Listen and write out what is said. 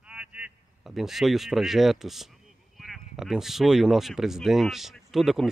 Abençoe os projetos, abençoe o nosso presidente, toda a comissão.